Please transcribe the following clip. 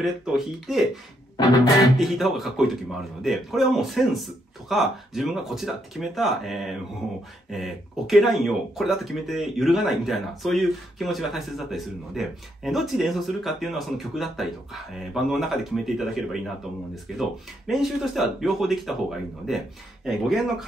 レットを弾いて、って弾いた方がかっこいい時もあるので、これはもうセンスとか、自分がこっちだって決めた、もう、オケラインをこれだと決めて揺るがないみたいな、そういう気持ちが大切だったりするので、どっちで演奏するかっていうのはその曲だったりとか、バンドの中で決めていただければいいなと思うんですけど、練習としては両方できた方がいいので、5弦の